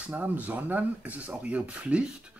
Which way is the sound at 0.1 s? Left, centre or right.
Right.